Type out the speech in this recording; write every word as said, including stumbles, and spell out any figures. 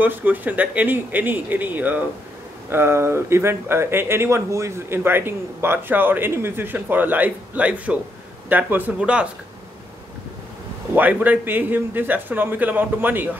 First question that any any any uh, uh, event, uh, anyone who is inviting Badshah or any musician for a live live show, that person would ask, why would I pay him this astronomical amount of money?